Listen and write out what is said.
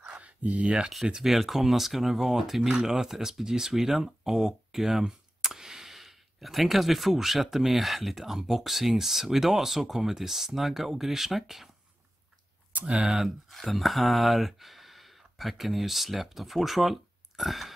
Hjärtligt välkomna ska ni vara till Middle Earth SBG Sweden och jag tänker att vi fortsätter med lite unboxings och idag så kommer vi till Snagga och Grishnackh. Den här packen är ju släppt av Forge World.